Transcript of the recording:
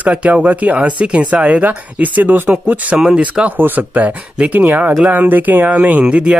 इसका क्या होगा कि आंशिक हिस्सा आएगा, इससे दोस्तों कुछ संबंध इसका हो सकता है। लेकिन यहाँ अगला हम देखें, यहाँ हमें हिंदी दिया।